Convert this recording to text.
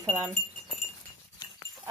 For them.